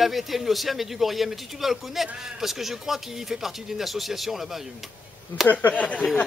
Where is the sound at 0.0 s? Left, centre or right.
Centre.